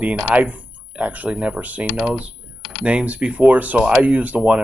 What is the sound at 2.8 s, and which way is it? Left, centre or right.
Speech, right.